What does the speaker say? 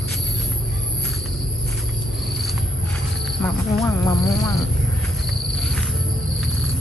มะม่วงมะม่วง